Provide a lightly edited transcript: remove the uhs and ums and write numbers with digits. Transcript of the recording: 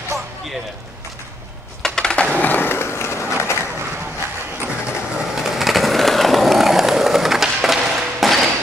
Fuck yeah.